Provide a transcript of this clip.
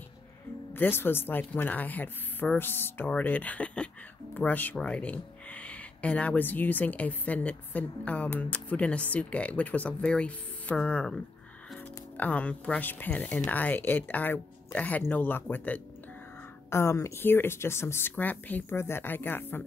This was like when I had first started brush writing, and I was using a Fudenosuke, which was a very firm brush pen, and I had no luck with it. Here is just some scrap paper that I got from